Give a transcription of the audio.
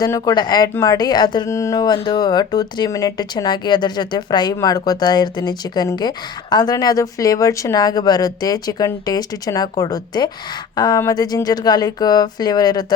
ಅದನ್ನು ಕೂಡ ಆ್ಯಡ್ ಮಾಡಿ ಅದನ್ನು ಒಂದು 2-3 ಮಿನಿಟ್ ಚೆನ್ನಾಗಿ ಅದರ ಜೊತೆ ಫ್ರೈ ಮಾಡ್ಕೋತಾ ಇರ್ತೀನಿ ಚಿಕನ್ಗೆ. ಅಂದ್ರೆ ಅದು ಫ್ಲೇವರ್ ಚೆನ್ನಾಗಿ ಬರುತ್ತೆ, ಚಿಕನ್ ಟೇಸ್ಟ್ ಚೆನ್ನಾಗಿ ಕೊಡುತ್ತೆ. ಮತ್ತು ginger garlic flavour ಇರುತ್ತೆ.